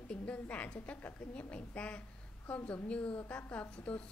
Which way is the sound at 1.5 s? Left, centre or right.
Left.